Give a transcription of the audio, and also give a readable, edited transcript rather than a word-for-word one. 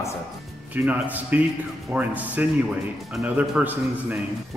Gossip. Do not speak or insinuate another person's name.